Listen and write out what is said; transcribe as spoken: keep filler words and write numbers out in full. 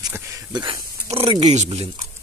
Да прыгаешь, блин.